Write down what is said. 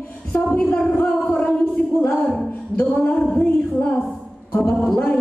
Сабыйҙарға ҡара, нисек улар доғаларҙы ихлас ҡабатлай.